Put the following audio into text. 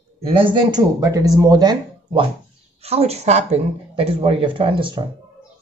Less than 2, but it is more than 1. How it happened, that is what you have to understand.